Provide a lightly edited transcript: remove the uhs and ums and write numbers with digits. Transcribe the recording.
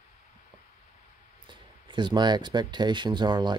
Because my expectations are like